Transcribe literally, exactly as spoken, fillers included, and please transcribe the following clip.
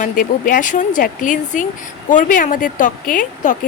দেব বেসন, যা ক্লিনজিং করবে আমাদের ত্বককে, ত্বকে।